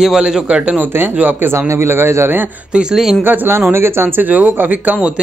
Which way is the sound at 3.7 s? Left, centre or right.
Right.